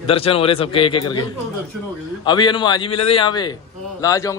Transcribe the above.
दर्शन हो रहे सबके एक एक करके। दर्शन हो गए। अभी हनुमान जी मिले थे यहाँ पे लाल चौक।